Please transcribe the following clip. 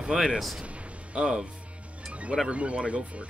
Finest of whatever move I want to go for.